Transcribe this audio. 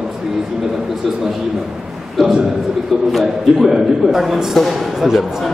Jezdíme, tak to se snažíme. Dobře. Co bych tomu řekl. Děkuji, děkuji. Můžeme.